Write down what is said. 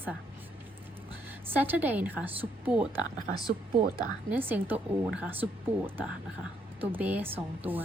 Saturday นะคะ Subota นะคะ Subota เน้นเสียงตัว O นะคะ Subota นะคะ ตัว B สองตัว